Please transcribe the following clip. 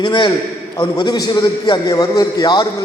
இனிமேல் அவனுக்கு உதவி செய்வதற்கு அங்கே வருவதற்கு யாரும்.